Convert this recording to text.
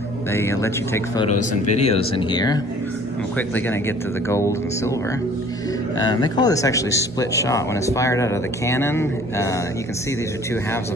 They let you take photos and videos in here. I'm quickly going to get to the gold and silver. They call this actually split shot. When it's fired out of the cannon, you can see these are two halves of